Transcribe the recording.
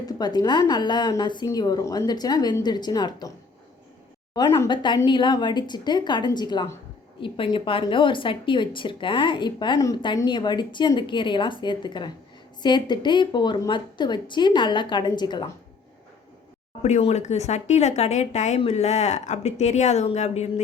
எடுத்து பார்த்திங்கன்னா நல்லா நசுங்கி வரும். வந்துடுச்சுன்னா வெந்துடுச்சுன்னு அர்த்தம். இப்போ நம்ம தண்ணியெலாம் வடிச்சிட்டு கடைஞ்சிக்கலாம். இப்போ இங்கே பாருங்கள், ஒரு சட்டி வச்சுருக்கேன். இப்போ நம்ம தண்ணியை வடித்து அந்த கீரையெல்லாம் சேர்த்துக்கிறேன். சேர்த்துட்டு இப்போ ஒரு மத்து வச்சு நல்லா கடைஞ்சிக்கலாம். அப்படி உங்களுக்கு சட்டியில் கடைய டைம் இல்லை, அப்படி தெரியாதவங்க அப்படி.